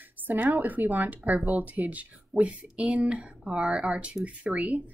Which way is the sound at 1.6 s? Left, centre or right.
Right.